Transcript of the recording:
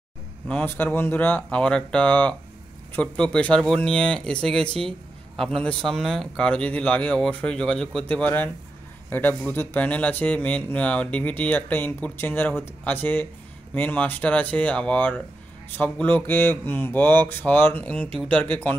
নমস্কার বন্ধুরা, আবার একটা ছোট্ট প্রেশার বোর্ড নিয়ে এসে গেছি আপনাদের সামনে। কারো যদি লাগে অবশ্যই যোগাযোগ করতে পারেন। এটা ব্লুটুথ প্যানেল আছে, মেন ডিভিডি একটা ইনপুট চেঞ্জার আছে, মেন মাস্টার আছে, আবার সবগুলোকে বক্স, হর্ন এবং টিউটারকে।